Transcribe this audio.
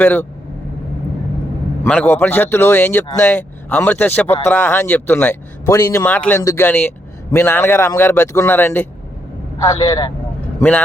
పేరు? మనకు ఉపనిషత్తులు ఏం చెప్తున్నాయి? అమృతస్య పుత్రాహ అని చెప్తున్నాయి. పోనీ ఇన్ని మాటలు ఎందుకు కానీ మీ నాన్నగారు అమ్మగారు బతుకున్నారండి? లేరండి. మీ నాన్న.